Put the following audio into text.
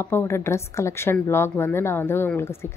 பாப்பாவோட dress collection vlog வந்து நான் வந்து உங்களுக்கு சீக்கிரம்.